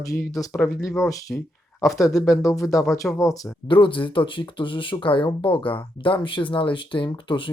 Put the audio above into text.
Ich do sprawiedliwości, a wtedy będą wydawać owoce. Drudzy to ci, którzy szukają Boga. Dam się znaleźć tym, którzy